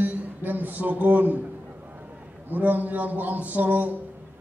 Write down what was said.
Dem Sokone, mu doon yoon bu am solo.